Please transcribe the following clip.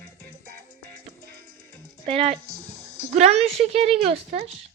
Beray, granül şekeri göster.